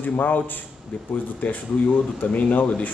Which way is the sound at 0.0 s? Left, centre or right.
Left.